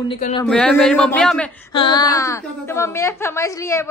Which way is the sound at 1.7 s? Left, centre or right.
Centre.